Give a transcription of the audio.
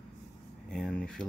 And if you